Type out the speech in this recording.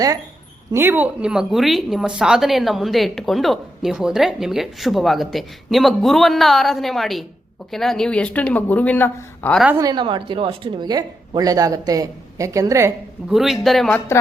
ನೀವು ನಿಮ್ಮ ಗುರಿ, ನಿಮ್ಮ ಸಾಧನೆಯನ್ನು ಮುಂದೆ ಇಟ್ಟುಕೊಂಡು ನೀವು ಹೋದರೆ ನಿಮಗೆ ಶುಭವಾಗುತ್ತೆ. ನಿಮ್ಮ ಗುರುವನ್ನು ಆರಾಧನೆ ಮಾಡಿ, ಓಕೆನಾ? ನೀವು ಎಷ್ಟು ನಿಮ್ಮ ಗುರುವಿನ ಆರಾಧನೆಯನ್ನು ಮಾಡ್ತೀರೋ ಅಷ್ಟು ನಿಮಗೆ ಒಳ್ಳೆಯದಾಗತ್ತೆ. ಯಾಕೆಂದರೆ ಗುರು ಇದ್ದರೆ ಮಾತ್ರ.